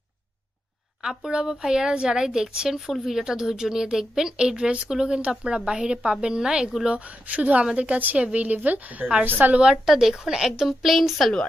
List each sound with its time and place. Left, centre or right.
1.0 s a woman's voice: centre
9.6 s a woman's voice: centre